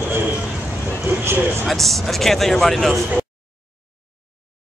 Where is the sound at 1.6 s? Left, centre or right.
Centre.